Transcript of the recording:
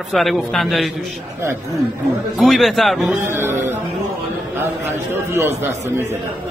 برای گفتن داری توش؟ نه، گوی. گوی بهتر بود. از 5 تا تو 11 ثانیه زدم.